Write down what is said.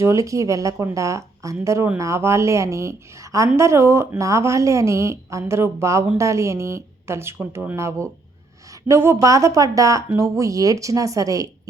జోలికి వెళ్లకుండా అందరూ నా వాళ్ళే అని, అందరూ నా వాళ్ళే అని, అందరూ బాగుండాలి అని తలుచుకుంటూ ఉన్నావు. నువ్వు బాధపడ్డా, నువ్వు ఏడ్చినా సరే.